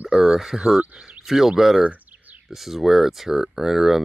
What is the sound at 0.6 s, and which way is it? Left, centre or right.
Speech, centre.